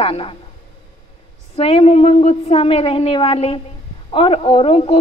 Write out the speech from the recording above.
लाना। स्वयं उमंग उत्साह में रहने वाले और औरों को।